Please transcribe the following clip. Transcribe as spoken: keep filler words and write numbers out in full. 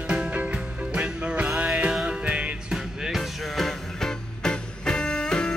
When Mariah paints her picture.